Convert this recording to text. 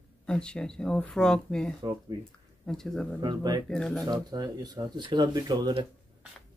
अच्छा, और फ्रॉक में है। फ्रॉक भी। अच्छा, ज़बरदस्त, बहुत प्यारा लगा। साथ है ये, साथ इसके साथ भी ट्राउज़र है।